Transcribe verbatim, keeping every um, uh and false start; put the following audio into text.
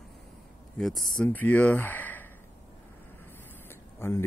Jetzt sind wir an